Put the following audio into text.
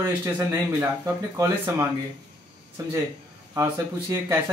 Registration नहीं मिला तो अपने कॉलेज से मांगिए, समझे। और उससे पूछिए कैसा।